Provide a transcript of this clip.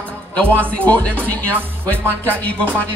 No one sing about them thing, yeah. When man can't even manage.